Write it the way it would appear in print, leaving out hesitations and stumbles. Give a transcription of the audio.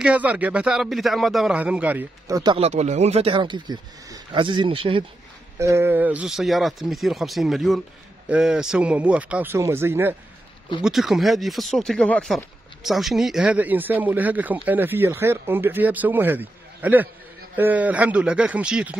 تلقاها زرقاء باه تعرف بلي تاع المدام راه هذا مقاريه تغلط ولا، والمفاتيح راهم كيف كيف. عزيزي المشاهد، زوج سيارات 250 مليون، سومه موافقة وسومه زينة. وقلت لكم هذه في السوق تلقاوها أكثر، بصح وشنو هذا إنسان ولا قال لكم أنا فيا الخير ونبيع فيها بسومه هذه. علاه؟ الحمد لله قال لكم مشيت.